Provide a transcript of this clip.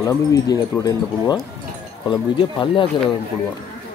කොළඹ වීදියෙන් ඇතුළට එන්න පුළුවන්. කොළඹ වීදිය පල්ලෙහා කෙළවරෙන් පුළුවන්.